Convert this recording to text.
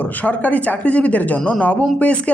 সরকারি চাকরিজীবীদের জন্য নবম পে স্কেল।